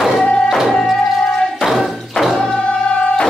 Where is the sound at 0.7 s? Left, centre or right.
Centre.